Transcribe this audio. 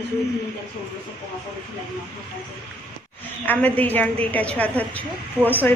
ଆମେ ଦୁଇ ଜଣ ଦୁଇଟା ଛୁଆ ଧରିଛୁ। ପୁଅ ଶୋଇ।